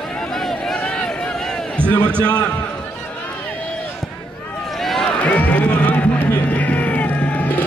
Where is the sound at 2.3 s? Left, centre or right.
Centre.